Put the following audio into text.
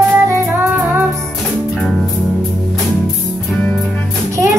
Loving arms. Kiss.